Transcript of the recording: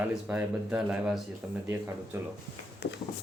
ચાલીસભાઈ બધા લાવ્યા છે, તમને દેખાડું, ચલો.